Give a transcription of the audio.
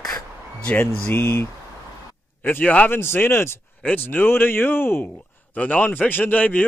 Gen Z. If you haven't seen it, it's new to you. The nonfiction debut.